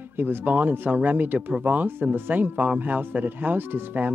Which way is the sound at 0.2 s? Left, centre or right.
Right.